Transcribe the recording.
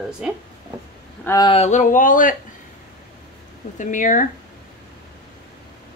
Those in. A little wallet with a mirror.